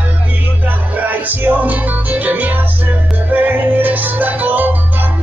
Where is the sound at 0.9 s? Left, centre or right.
Right.